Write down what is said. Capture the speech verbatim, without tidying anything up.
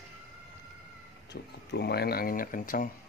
Cukup lumayan anginnya kencang.